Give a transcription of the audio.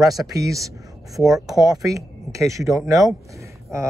Recipes for coffee, in case you don't know.